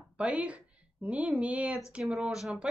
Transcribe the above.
По их немецким рожам, по